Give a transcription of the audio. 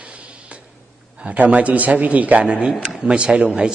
ทำไมจึงใช้วิธีการอันนี้ ไม่ใช้ลมหาย